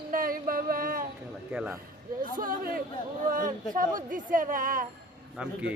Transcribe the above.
নাই বাবা। কেলা কেলা। সবই সাবত দিছে। নাম কি?